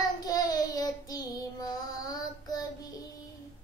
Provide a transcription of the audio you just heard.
यतीमा कभी।